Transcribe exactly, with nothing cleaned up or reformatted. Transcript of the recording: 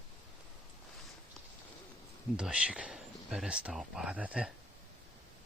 Дощик перестав падати.